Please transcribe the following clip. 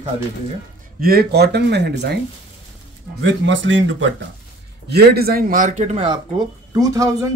दिखा देते हैं। ये कॉटन में है design with muslin दुपट्टा। ये डिजाइन मार्केट में आपको 2000।